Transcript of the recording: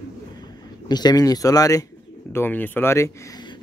Niște mini solare, două mini solare.